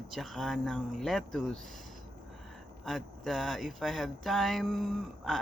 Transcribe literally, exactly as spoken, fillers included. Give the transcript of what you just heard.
Tsaka ng lettuce. At uh, if I have time,